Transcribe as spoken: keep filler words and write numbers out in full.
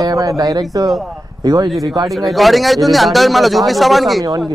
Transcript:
Direct ఇగో ఇది recording recording అవుతుంది, అంతా మళ్ళీ చూపిస్తా వానికి.